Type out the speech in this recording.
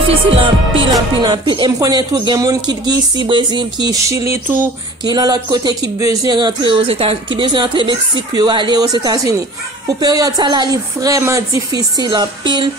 Difisil anpil, anpil, anpil. E m konnen tou gen moun ki isi Brezil, ki Chili tou, ki lan lòt kote ki bezwen rantre Ozetazini, ki bezwen rantre Meksik pou yo ale Ozetazini. Pou peryòd sa la, li vrèman difisil anpil.